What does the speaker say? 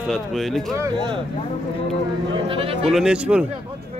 Ko'rsatib qo'yaylik. Puli nechi pul?